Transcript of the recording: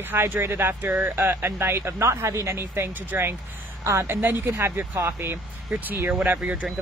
Hydrated after a night of not having anything to drink. And then you can have your coffee, your tea, or whatever your drink.